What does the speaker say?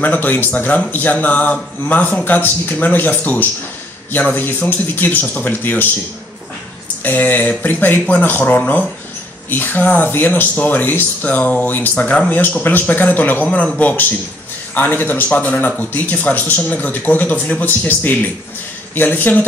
Το Instagram για να μάθουν κάτι συγκεκριμένο για αυτούς, για να οδηγηθούν στη δική τους αυτοβελτίωση. Πριν περίπου ένα χρόνο είχα δει ένα story στο Instagram μιας κοπέλας που έκανε το λεγόμενο unboxing. Άνοιγε τέλος πάντων ένα κουτί και ευχαριστούσε έναν εκδοτικό για το βιβλίο που της είχε στείλει. Η αλήθεια είναι ότι